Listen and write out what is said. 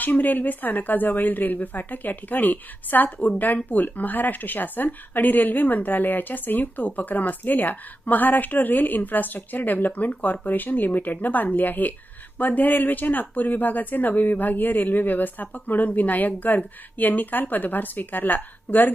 Washim railway स्थानकाजवळील railway फाटक या ठिकाणी 7 उड्डाण पूल महाराष्ट्र शासन आणि रेल्वे मंत्रालयाच्या संयुक्त उपक्रम असलेल्या Maharashtra rail infrastructure development corporation लिमिटेडनं बांधले आहे. मध्य रेल्वेच्या नागपूर विभागाचे नवे विभागीय रेल्वे व्यवस्थापक म्हणून विनायक गर्ग यांनी काल पदभार स्वीकारला. गर्ग.